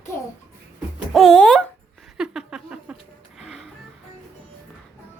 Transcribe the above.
개. 어?